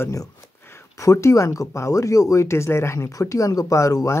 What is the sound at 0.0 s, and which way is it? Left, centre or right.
Speech, left.